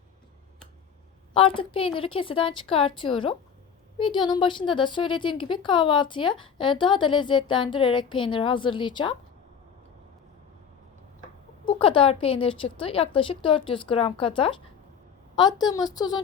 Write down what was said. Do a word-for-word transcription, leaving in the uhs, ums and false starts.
Artık peyniri keseden çıkartıyorum. Videonun başında da söylediğim gibi kahvaltıya daha da lezzetlendirerek peyniri hazırlayacağım. Bu kadar peynir çıktı. Yaklaşık dört yüz gram kadar. Attığımız tuzun